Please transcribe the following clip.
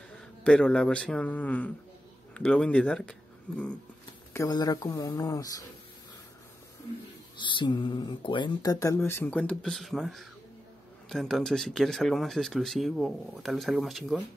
Pero la versión Glow in the Dark, que valdrá como unos 50, tal vez 50 pesos más. Entonces, si quieres algo más exclusivo o tal vez algo más chingón,